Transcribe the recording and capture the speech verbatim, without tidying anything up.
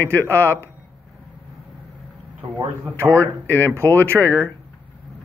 It up towards the fire. Toward, and then pull the trigger.